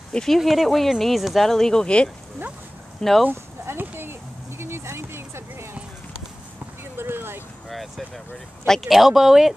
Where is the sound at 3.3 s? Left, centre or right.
Right.